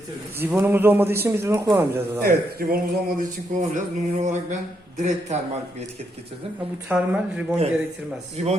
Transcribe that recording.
Ribonumuz olmadığı için biz bunu kullanamayacağız o zaman. Evet, ribonumuz olmadığı için kullanamayacağız. Numune olarak ben direkt termal bir etiket getirdim. Ha, bu termal ribon gerektirmez. Ribon.